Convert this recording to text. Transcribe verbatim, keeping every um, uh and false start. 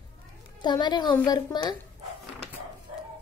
તમારે હોમવર્કમાં.